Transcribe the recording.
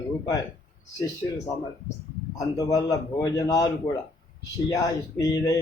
రూపాయలు శిష్యులు సమర్పిస్తారు. అందువల్ల భోజనాలు కూడా షియా ఇస్మాయిలీ.